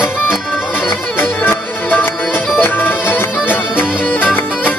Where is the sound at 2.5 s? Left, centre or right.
Left.